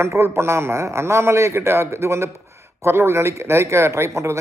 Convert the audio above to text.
Control பண்ணாமல் அண்ணாமலையை கிட்ட இது வந்து குரல் நடிக்க ட்ரை பண்ணுறது.